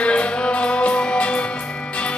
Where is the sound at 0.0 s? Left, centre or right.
Left.